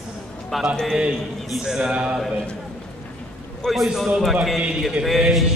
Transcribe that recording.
Batei e serabe. Pois todo aquele que pede.